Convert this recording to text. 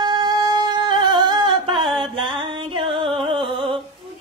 पाप लाग्यो।